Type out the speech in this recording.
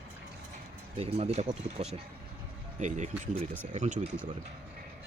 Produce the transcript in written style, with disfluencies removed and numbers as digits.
দেখেন মাদিটা কতটুকু কষে। এই যে এখন সুন্দর হইতেছে, এখন ছবি তুলতে পারেন।